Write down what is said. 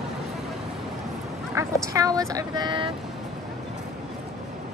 Eiffel Tower's over there.